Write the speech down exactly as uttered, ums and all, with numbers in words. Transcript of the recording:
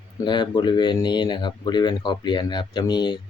และบริเวณนี้นะครับ บริเวณขอบเหรียญนะครับ จะมี